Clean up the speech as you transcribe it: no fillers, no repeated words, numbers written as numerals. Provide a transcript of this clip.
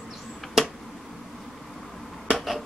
(no speech)